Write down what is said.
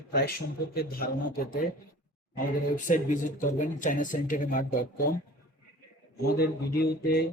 Price সম্পর্কে ধারণা পেতে আমাদের ওয়েবসাইট ভিজিট করবেন chinasanitarymart.com। আমাদের ভিডিওতে